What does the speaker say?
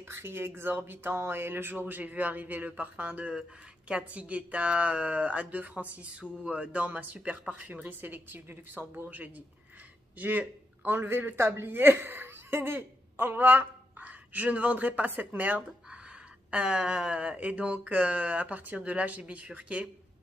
Prix exorbitants. Et le jour où j'ai vu arriver le parfum de Cathy Guetta à 2 francs 6 sous dans ma super parfumerie sélective du Luxembourg, j'ai dit, j'ai enlevé le tablier, j'ai dit au revoir, je ne vendrai pas cette merde. Et donc à partir de là, j'ai bifurqué.